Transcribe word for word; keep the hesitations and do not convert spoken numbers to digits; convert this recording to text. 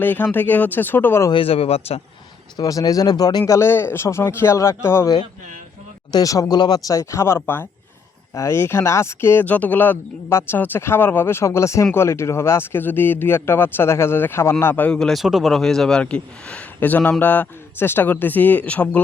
এখান থেকে হচ্ছে ছোট বড় হয়ে যাবে বাচ্চা, বুঝতে পারছেন? এই জন্য ব্রডিংকালে সবসময় খেয়াল রাখতে হবে যাতে সবগুলো বাচ্চাই খাবার পায়। এইখানে আজকে যতগুলা বাচ্চা হচ্ছে খাবার পাবে সবগুলো সেম কোয়ালিটির হবে। আজকে যদি দুই একটা বাচ্চা দেখা যায় যে খাবার না পায়, ওইগুলাই ছোটো বড় হয়ে যাবে আর কি। এই জন্য আমরা চেষ্টা করতেছি সবগুলো।